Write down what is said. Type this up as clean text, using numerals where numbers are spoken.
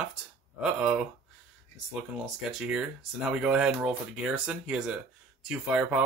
Uh-oh. It's looking a little sketchy here. So now we go ahead and roll for the garrison. He has a 2 firepower.